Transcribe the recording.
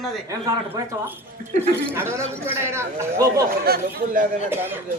ఏం సార్, అటు పోయేస్తావా? నడువులో కూర్చోడు ఆయన. పో, పో. నొప్పులు లేకుండా.